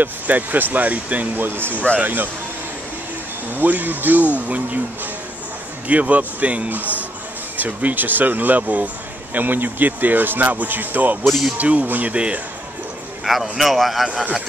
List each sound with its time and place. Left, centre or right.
0.0 s speech: right
3.5 s speech: right
5.9 s a man's voice: right
12.1 s a man's voice: right
13.2 s speech: centre